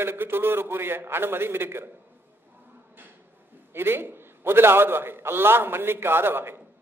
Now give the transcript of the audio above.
சொல்லுவதற்குரிய அனுமதியும் இருக்கிறது. இது முதலாவது வகை, அல்லாஹ் மன்னிக்காத வகை.